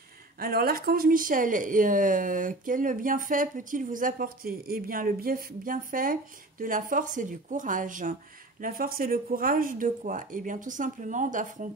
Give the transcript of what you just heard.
Alors, l'archange Michel, quel bienfait peut-il vous apporter? Eh bien, le bienfait de la force et du courage. La force et le courage de quoi? Eh bien, tout simplement d'affronter.